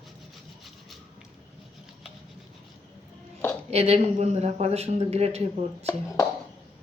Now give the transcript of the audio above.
এ দেখুন বন্ধুরা, কত সুন্দর গ্রেট হয়ে পড়ছে।